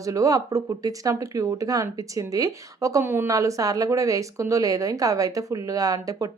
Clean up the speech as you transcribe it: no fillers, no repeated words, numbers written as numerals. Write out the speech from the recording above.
అప్పుడు కుట్టించినప్పుడు క్యూట్గా అనిపించింది. ఒక 3, 4 సార్లు కూడా వేసుకుందో లేదో ఇంకా అవైతే ఫుల్గా అంటే పొట్టి.